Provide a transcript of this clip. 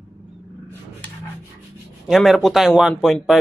Yan, meron po tayong 1.5.